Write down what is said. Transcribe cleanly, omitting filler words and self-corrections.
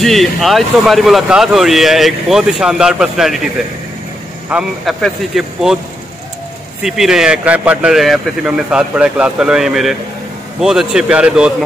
जी आज तो हमारी मुलाकात हो रही है एक बहुत ही शानदार पर्सनैलिटी से। हम FSc के बहुत CP रहे हैं, क्राइम पार्टनर रहे हैं, FSc में हमने साथ पढ़ा है, क्लास फेलो हैं मेरे बहुत अच्छे प्यारे दोस्त।